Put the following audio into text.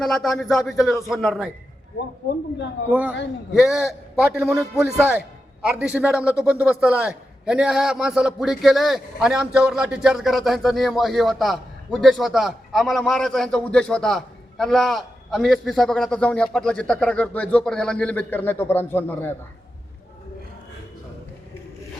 आता आम्ही जाबी सोडणार नाही. कोण तुमच्या अंगावर? काय नेमकं? हे पाटील म्हणून पोलीस आहे, RDC मॅडमला तो बंदोबस्ताला आहे. ह्याने ह्या माणसाला पुढे केलंय आणि आमच्यावर लाठीचार्ज करायचा ह्यांचा नियम हे होता, उद्देश होता. आम्हाला मारायचा ह्यांचा उद्देश होता. त्यांना आम्ही SP साहेबाकडे आता जाऊन ह्या पाटलाची तक्रार करतोय. जोपर्यंत ह्याला निलंबित करत नाही तोपर्यंत आम्ही सोडणार नाही आता.